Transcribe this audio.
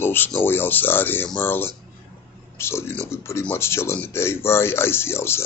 Little snowy outside here in Maryland. So, you know, we pretty much chilling today. Very icy outside.